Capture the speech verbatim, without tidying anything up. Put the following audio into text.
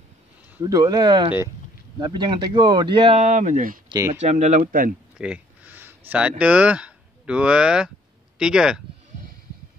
Duduklah. Okey. Tapi jangan tegur, diam aja. Okey. Macam dalam hutan. Okey. Satu, dua, tiga.